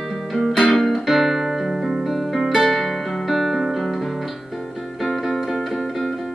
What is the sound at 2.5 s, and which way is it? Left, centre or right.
Guitar, centre.